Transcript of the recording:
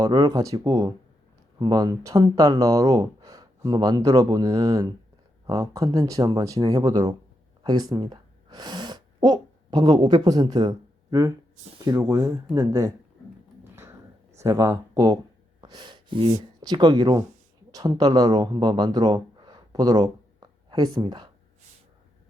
가지고 한번 1000달러로 한번 만들어 보는 컨텐츠 한번 진행해 보도록 하겠습니다. 오! 방금 500%를 기록을 했는데 제가 꼭 이 찌꺼기로 1000달러로 한번 만들어 보도록 하겠습니다.